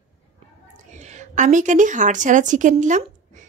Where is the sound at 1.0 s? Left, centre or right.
Right.